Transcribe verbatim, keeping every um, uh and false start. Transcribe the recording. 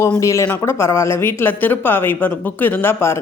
போக முடியலைன்னா கூட பரவாயில்ல, வீட்டில் திருப்பாவை புக்கு இருந்தால் பாருங்கள்.